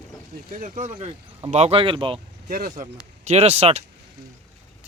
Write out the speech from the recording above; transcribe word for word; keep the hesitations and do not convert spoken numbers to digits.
भाव काय गेला भाव? तेरा सर ना. तेरा साठ.